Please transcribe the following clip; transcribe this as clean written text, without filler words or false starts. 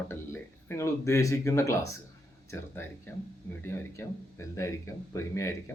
ഹോട്ടലിലെ നിങ്ങൾ ഉദ്ദേശിക്കുന്ന ക്ലാസ് ചെറുതായിരിക്കാം, മീഡിയം ആയിരിക്കാം, വലുതായിരിക്കാം, പ്രീമിയം ആയിരിക്കാം.